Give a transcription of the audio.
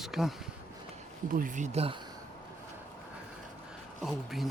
Bujwida, Ołbin.